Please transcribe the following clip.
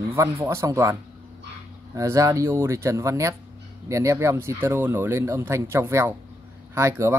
Văn võ song toàn. Radio thì Trần Văn Nét, đèn FM stereo nổi lên âm thanh trong veo. Hai cửa.